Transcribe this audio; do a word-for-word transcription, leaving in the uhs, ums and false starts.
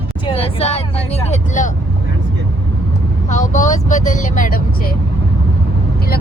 जसं आजीने घेतलं, हावभावच बदलले मॅडमचे. तिला.